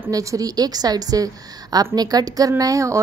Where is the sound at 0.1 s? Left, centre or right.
Right.